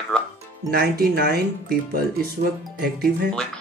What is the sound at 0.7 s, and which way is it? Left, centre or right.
Speech, right.